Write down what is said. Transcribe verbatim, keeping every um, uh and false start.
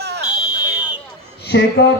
Shekhar.